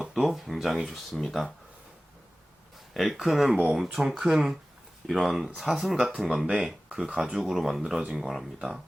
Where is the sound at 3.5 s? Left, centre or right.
Right.